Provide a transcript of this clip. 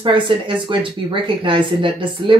Person is going to be recognizing that this